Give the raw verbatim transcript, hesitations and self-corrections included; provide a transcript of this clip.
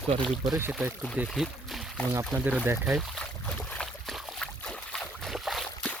চরের উপরে, সেটা একটু দেখি এবং আপনাদেরও দেখাই।